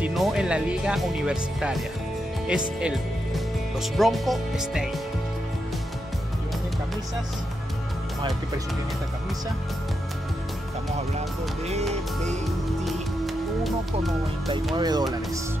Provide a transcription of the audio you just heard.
Sino en la liga universitaria. Es los Bronco State. Aquí venden camisas. Vamos a ver qué precio tiene esta camisa. Estamos hablando de 21,99 dólares.